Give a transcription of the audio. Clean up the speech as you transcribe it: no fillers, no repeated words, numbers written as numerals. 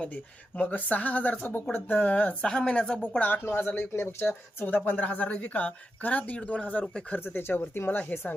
मग 6,000चा बोकड, 6 महिन्याचा बोकड 8-9 हजारला विकण्यापेक्षा 14-15 हजारला विका, करा 1,500-2,000 रुपये खर्च त्याच्यावरती. मला हे सांगा.